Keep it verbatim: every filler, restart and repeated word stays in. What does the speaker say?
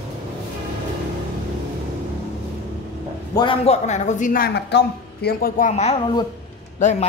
Bọn em gọi con này nó có zin nai mặt cong, thì em quay qua má của nó luôn. Đây, má.